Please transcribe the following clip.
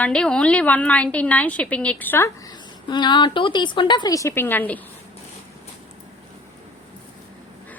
అండి. Only 199, shipping extra. Two తీసుకుంటే free shipping అండి.